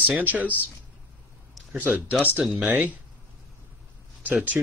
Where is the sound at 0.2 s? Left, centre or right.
Right.